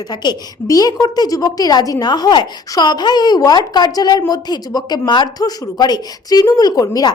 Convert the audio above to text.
থাকে। বিয়ে করতে যুবকটি রাজি না হওয়ায় সভায় ওই ওয়ার্ড কার্যালয়ের মধ্যে যুবককে মারধর শুরু করে তৃণমূল কর্মীরা।